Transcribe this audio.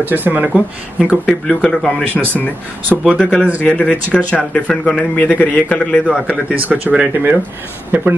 వచ్చేసి మనకు ఇంకొకటి blue colour combination వస్తుంది. So both the colours really rich గా చాలా డిఫరెంట్ గా ఉన్నది. మీ దగ్గర ఏ కలర్ లేదు ఆ కలర్ తీసుకోవచ్చు వెరైటీ మీరు. ఇప్పుడు.